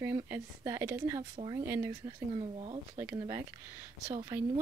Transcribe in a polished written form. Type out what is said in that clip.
Room is that it doesn't have flooring and there's nothing on the walls, like in the back. So if I